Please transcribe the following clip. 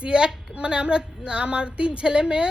এক মানে আমরা, আমার 3 ছেলে মেয়ে।